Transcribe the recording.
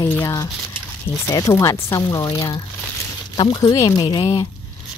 Thì sẽ thu hoạch xong rồi tống khứ em này ra.